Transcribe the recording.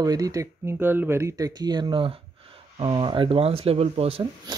Very technical, very techy and advanced level person.